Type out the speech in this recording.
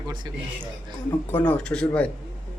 কোন শ্বশুর ভাই?